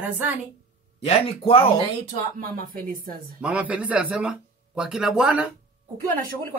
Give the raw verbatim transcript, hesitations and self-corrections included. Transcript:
Barazani. Yaani kwao Inaitwa Mama Felistas. Mama Felista anasema kwa kina bwana Kukiwa na shughuli kwa.